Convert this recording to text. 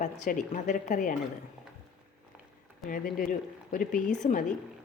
പച്ചടി, മധുരക്കറിയാണിത്. ഇതിന്റെ ഒരു പീസ് മതി.